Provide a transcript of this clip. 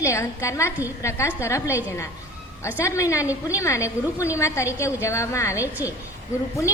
એટલે અંધકારમાંથી પ્રકાશ તરફ લઈ જનાર. અષાઢ મહિનાની પૂર્ણિમાને ગુરુ પૂર્ણિમા તરીકે ઉજવવામાં આવે છે. ગુરુ પૂર્ણિમા.